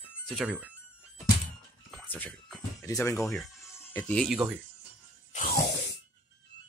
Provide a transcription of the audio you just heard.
Search everywhere. Come on, search everywhere. Come on. Empty 7, go here. Empty 8, you go here.